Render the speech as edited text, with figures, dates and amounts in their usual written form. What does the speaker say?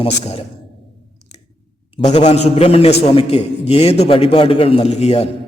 നമസ്കാരം. ഭഗവാൻ സുബ്രഹ്മണ്യ സ്വാമിക്ക് ഏത് വഴിപാടുകൾ നൽകിയാൽ